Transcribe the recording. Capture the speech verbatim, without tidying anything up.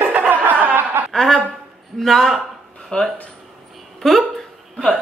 I have not put. Pooped? Put.